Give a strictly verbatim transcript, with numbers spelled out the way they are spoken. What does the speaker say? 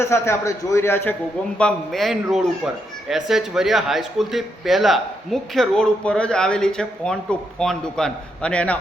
સાથે આપણે જોઈ રહ્યા છે ઘોઘંબા મેઇન રોડ ઉપર એસએચ વરિયા હાઈસ્કૂલથી પહેલાં મુખ્ય રોડ ઉપર જ આવેલી છે phone two phone દુકાન અને એના.